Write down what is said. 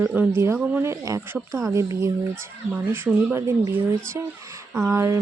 দিরাগমনের এক সপ্তাহ আগে বিয়ে হয়েছে, মানে শনিবার দিন বিয়ে হয়েছে। আর।